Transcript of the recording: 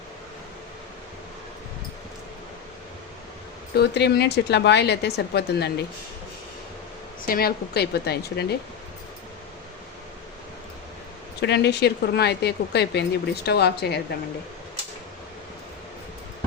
2-3 minutes ఇట్లా boil అయితే సరిపోతుందండి. సేమియాలు కుక్ అయిపోతాయి. చూడండి చూడండి, షీర్ కుర్మా అయితే కుక్ అయిపోయింది. ఇప్పుడు స్టవ్ ఆఫ్ చేసేద్దామండి.